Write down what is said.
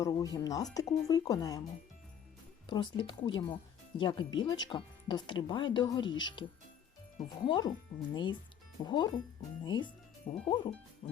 Гімнастику виконаємо. Прослідкуємо, як білочка дострибає до горішків. Вгору вниз, вгору вниз, вгору.